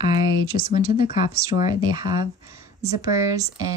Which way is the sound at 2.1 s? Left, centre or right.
Left.